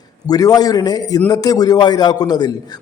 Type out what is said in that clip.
ഗുരുവായൂരിനെ ഇന്നത്തെ ഗുരുവായൂരാക്കുന്നതിൽ